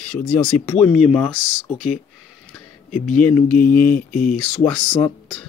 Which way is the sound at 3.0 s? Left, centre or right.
Left.